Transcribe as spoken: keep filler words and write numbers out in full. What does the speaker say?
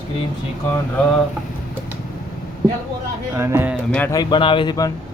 Cream, shrikhand, રસ અને મીઠાઈ બનાવે છે પણ.